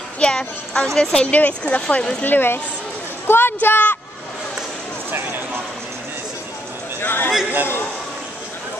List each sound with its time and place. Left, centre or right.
0.2 s a woman's voice: centre
1.3 s speech: left
2.2 s a woman's voice: left
3.3 s a sound: left
3.6 s a woman's voice: left
7.0 s a sound: left